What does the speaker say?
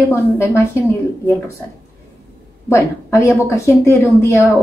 Con la imagen y el rosario. Bueno, había poca gente, era un día.